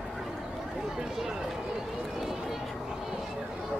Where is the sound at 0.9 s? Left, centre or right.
Centre.